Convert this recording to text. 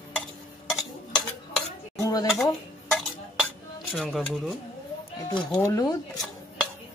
গুঁড়ো দেবো, লঙ্কা গুঁড়ো, একটু হলুদ।